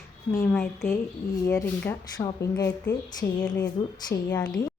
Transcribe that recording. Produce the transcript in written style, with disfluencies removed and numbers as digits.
మేమైతే ఈ ఇయర్ ఇంకా షాపింగ్ అయితే చేయలేదు, చేయాలి.